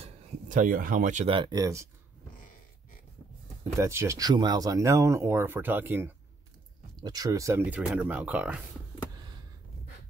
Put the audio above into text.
Tell you how much of that is, if that's just true miles unknown, or if we're talking a true 7,300 mile car.